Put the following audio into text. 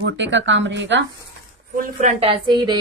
गोटे का काम रहेगा, फुल फ्रंट ऐसे ही रहेगा।